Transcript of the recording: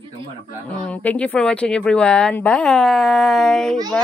Thank you for watching, everyone. Bye. Bye.